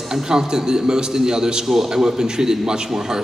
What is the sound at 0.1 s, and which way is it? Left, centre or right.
A man's voice, centre.